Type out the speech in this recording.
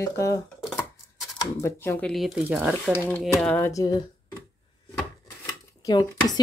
का बच्चों के लिए तैयार करेंगे आज, क्यों किसी।